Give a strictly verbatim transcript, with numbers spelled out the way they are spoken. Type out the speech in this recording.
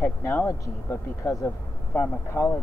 Technology, but because of pharmacology.